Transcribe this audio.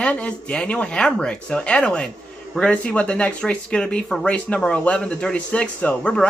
Is Daniel Hamrick. So anyway, we're going to see what the next race is going to be for race number 11, the Dirty Six. So we'll be right